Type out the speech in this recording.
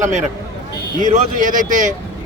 మేరకు ఈరోజు ఏదైతే